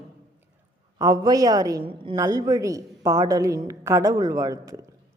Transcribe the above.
ஔவையாரின் நல்வழி பாடலின் கடவுள் வாழ்த்து.